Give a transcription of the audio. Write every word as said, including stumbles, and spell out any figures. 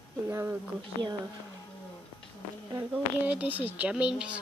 And now we'll go here. I'll go here. This is Jermaine's.